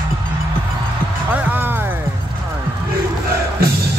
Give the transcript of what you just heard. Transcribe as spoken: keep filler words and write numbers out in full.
Ai ai.